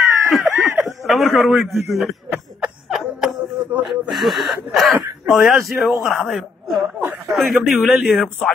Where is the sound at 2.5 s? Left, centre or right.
Centre.